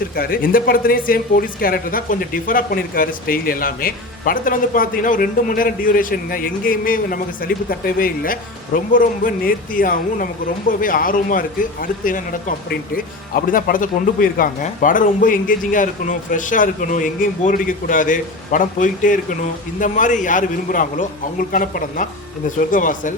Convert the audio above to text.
இருக்காரு. இந்த படத்துலயும் same police character தான், கொஞ்சம் டிஃபரா பண்ணிருக்காரு ஸ்டைல் எல்லாமே. படத்துல வந்து பாத்தீங்கன்னா ஒரு 2 மணி நேரம் டியூரேஷனுங்க. எங்கேயுமே நமக்கு சலிப்பு தட்டவே இல்லை. ரொம்ப ரொம்ப நேர்த்தியாகவும் நமக்கு ரொம்பவே ஆர்வமா இருக்கு, அடுத்து என்ன நடக்கும் அப்படின்ட்டு. அப்படிதான் படத்தை கொண்டு போயிருக்காங்க. படம் ரொம்ப எங்கேஜிங்கா இருக்கணும், ஃப்ரெஷ்ஷா இருக்கணும், எங்கேயும் போர் அடிக்கக்கூடாது, படம் போய்கிட்டே இருக்கணும். இந்த மாதிரி யார் விரும்புறாங்களோ அவங்களுக்கான படம் தான் இந்த சொர்க்கவாசல்.